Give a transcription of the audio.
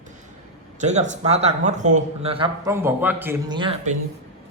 เจอกับสปาร์ตักมอสโกนะครับ ต้องบอกว่าเกมนี้เป็น